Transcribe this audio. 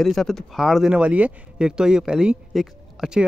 मेरे हिसाब से तो फाड़ देने वाली है। एक तो ये पहले ही एक अच्छे।